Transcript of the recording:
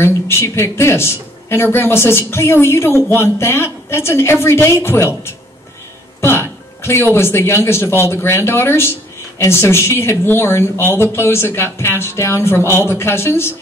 She picked this. And her grandma says, "Cleo, you don't want that. That's an everyday quilt." But Cleo was the youngest of all the granddaughters, and so she had worn all the clothes that got passed down from all the cousins.